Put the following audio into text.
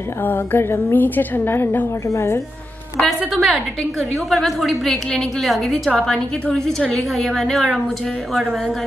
गर्मी से ठंडा ठंडा वाटरमेलन। वैसे तो मैं एडिटिंग कर रही हूँ, पर मैं थोड़ी ब्रेक लेने के लिए आ गई थी, चाय पानी की थोड़ी सी छल्ली खाई है मैंने और अब मुझे वाटरमेलन खानी।